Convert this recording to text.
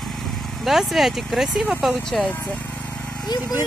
Да, Святик, красиво получается? Тебе?